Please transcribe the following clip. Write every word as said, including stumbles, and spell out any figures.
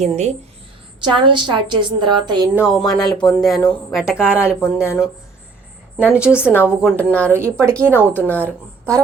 Channel start చేసిన తర్వాత ఎన్నో అవమానాలు పొందాను, వెటకారాలు పొందాను. నన్ను చూసి నవ్వుకుంటున్నారు, ఇప్పటికీ నవ్వుతున్నారు. పర్వ.